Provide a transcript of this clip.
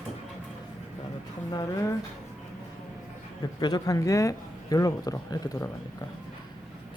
그 다음에 톱날을 뾰족한 게 열로 보도록 이렇게 돌아가니까.